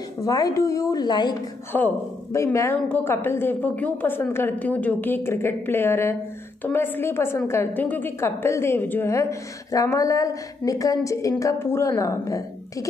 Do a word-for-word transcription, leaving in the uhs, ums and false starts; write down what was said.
Why do you like her? भाई मैं उनको कपिल देव को क्यों पसंद करती हूँ जो कि एक क्रिकेट प्लेयर है? तो मैं इसलिए पसंद करती हूँ क्योंकि कपिल देव जो है, रामालाल निखंज इनका पूरा नाम है, ठीक है।